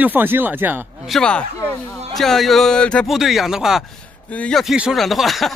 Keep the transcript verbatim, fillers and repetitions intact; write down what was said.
就放心了，这样是吧？这样有在部队养的话，要听首长的话。